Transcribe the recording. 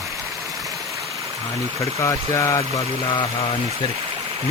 आणि खडकाच्या बाजूला हा निसर्ग.